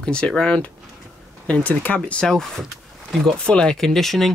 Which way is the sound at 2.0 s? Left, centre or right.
Centre.